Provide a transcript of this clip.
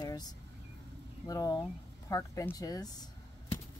There's little park benches.